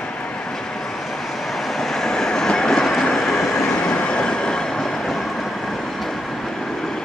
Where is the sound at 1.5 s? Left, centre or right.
Centre.